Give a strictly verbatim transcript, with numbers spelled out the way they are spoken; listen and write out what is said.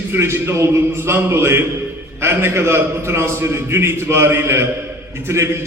Sürecinde olduğumuzdan dolayı her ne kadar bu transferi dün itibariyle bitirebileceğimiz